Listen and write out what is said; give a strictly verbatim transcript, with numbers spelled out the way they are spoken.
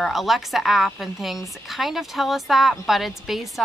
Alexa app and things kind of tell us that, but it's based